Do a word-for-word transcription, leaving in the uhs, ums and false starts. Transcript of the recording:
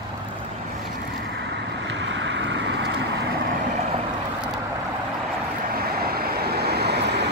(no speech)